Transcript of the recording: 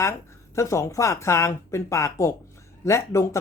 างทั้งสองฝากทางเป็นป่ากก และดงตะ